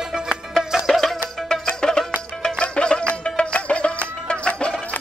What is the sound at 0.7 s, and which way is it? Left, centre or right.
Music, centre.